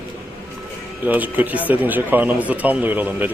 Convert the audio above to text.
Birazcık kötü hissedince karnımızı tam doyuralım dedik.